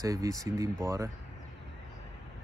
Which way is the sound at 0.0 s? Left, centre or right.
Centre.